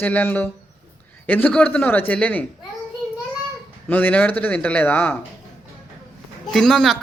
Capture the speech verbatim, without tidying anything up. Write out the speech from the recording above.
చెల్లెళ్ళు ఎందుకు కొడుతున్నావురా చెల్లెని? నువ్వు తినబెడుతుంటే తింటలేదా? తినమా మీ అక్క.